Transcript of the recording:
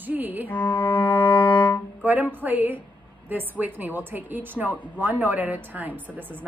G. Go ahead and play this with me. We'll take each note one note at a time. So this is